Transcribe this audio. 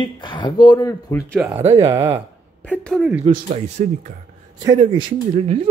과거를 볼 줄 알아야 패턴을 읽을 수가 있으니까 세력의 심리를 읽을.